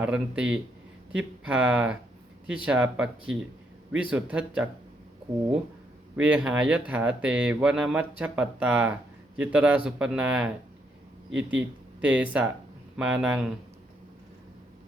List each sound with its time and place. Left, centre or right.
0.0 s speech: centre
6.1 s speech: centre